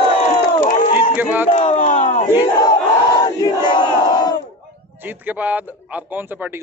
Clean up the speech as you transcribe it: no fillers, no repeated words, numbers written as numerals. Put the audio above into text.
जीत के बाद आप कौन सा पार्टी?